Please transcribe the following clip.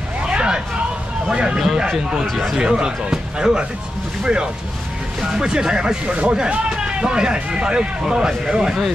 我都见过几次人就走了。还好啊，这一尾哦，这一尾现在买40块钱，拢来200 200来，可以。